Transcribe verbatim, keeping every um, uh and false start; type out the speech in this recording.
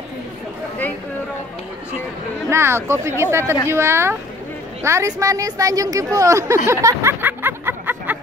Nah, kopi kita terjual. Laris manis Tanjung Kipul.